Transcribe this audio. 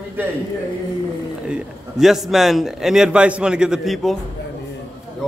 Every day. Yes, man. Any advice you want to give the people?